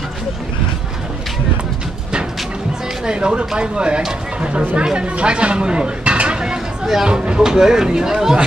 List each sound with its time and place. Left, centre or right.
3.1 s speech: centre